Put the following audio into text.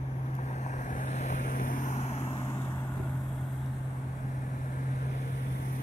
(no speech)